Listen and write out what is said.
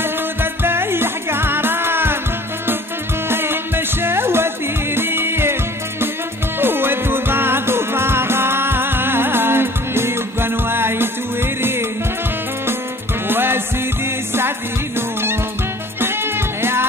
وذا حقاران أي مشاوتيرين وذو ضاغان يبقى وايت ويرين وسيدي سعدينو. يا.